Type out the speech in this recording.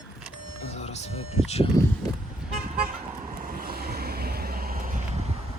Зараз виключу.